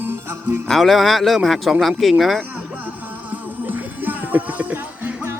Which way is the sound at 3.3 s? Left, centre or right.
Right.